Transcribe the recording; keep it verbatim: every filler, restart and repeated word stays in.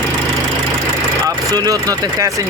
Абсолютно тихесенько.